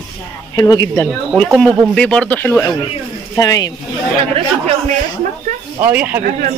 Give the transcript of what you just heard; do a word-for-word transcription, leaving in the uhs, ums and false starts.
حلوة جدا. والكم بومبي برضو حلو قوي. تمام. حضرتك يوميات مكة؟ آه يا حبيبتي.